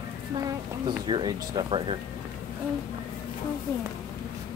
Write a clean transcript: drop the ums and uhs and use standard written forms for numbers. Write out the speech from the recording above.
This is your age stuff right here. Here.